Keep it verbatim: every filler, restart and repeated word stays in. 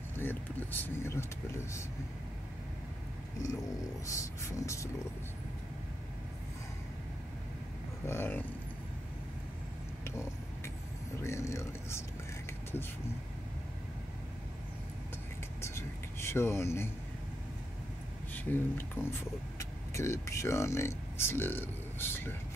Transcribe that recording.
Ledbelysning, rattbelysning, lås, fönsterlås, skärm, dag, rengöringsläge, tidsform, däcktryck, körning, kyl, komfort, krypkörning, slir, släpp.